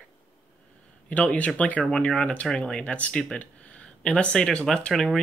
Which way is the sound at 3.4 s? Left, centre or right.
Left.